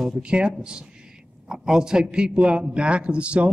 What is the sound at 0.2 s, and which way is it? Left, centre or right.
A man's voice, right.